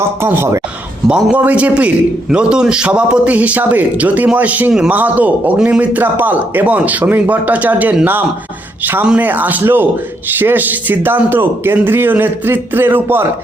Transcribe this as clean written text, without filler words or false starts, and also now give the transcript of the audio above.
সক্ষম হবে। বঙ্গ বিজেপির নতুন সভাপতি হিসাবে জ্যোতির্ময় সিং মাহাতো, অগ্নিমিত্রা পাল এবং শমীক ভট্টাচার্যের নাম সামনে আসলেও শেষ সিদ্ধান্ত কেন্দ্রীয় নেতৃত্বের উপর।